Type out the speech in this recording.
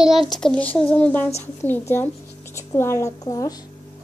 Şeyler takabilirsiniz ama ben takmayacağım. Küçük yuvarlaklar.